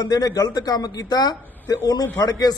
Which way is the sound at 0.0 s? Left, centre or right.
Left.